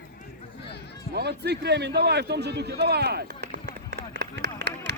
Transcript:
Молодцы, Кремень, давай, в том же духе, давай!